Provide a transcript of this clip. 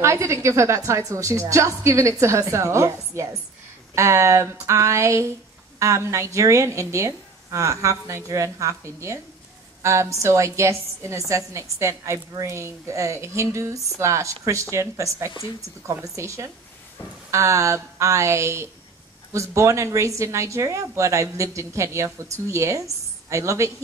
I didn't give her that title. She's just given it to herself. Yes. I am Nigerian Indian, half Nigerian, half Indian. So I guess in a certain extent I bring a Hindu slash Christian perspective to the conversation. I was born and raised in Nigeria, but I've lived in Kenya for 2 years. I love it.